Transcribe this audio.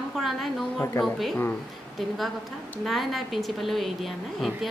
কৰা নাই, ন' ৱৰ্ক ন' পে', তেনেকুৱা কথা। নাই, নাই, প্ৰিন্সিপালেও এৰি দিয়া নাই। এতিয়া।